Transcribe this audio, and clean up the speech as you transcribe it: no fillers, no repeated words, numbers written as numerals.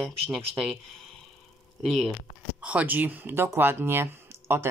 4 liry. Chodzi dokładnie o ten.